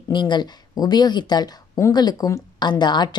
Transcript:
நீங்கள் உபயோகித்தால் உங்களுக்கும் அந்த ஆற்றல்.